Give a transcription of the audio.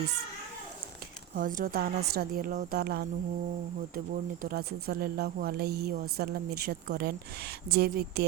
হযরত আনাস রাদিয়াল্লাহু তাআলা আনহু হতে বর্ণিত, রাসূল সাল্লাল্লাহু আলাইহি ওয়াসাল্লাম ইরশাদ করেন, যে ব্যক্তি।